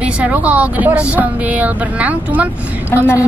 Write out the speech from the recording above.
Lebih seru kalau gerimis sambil berenang, cuman kalau misalnya